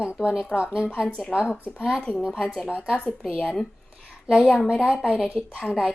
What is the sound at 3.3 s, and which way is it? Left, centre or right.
A woman's voice, centre.